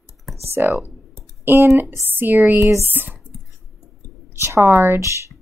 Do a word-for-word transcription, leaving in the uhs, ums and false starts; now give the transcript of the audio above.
So in series charge.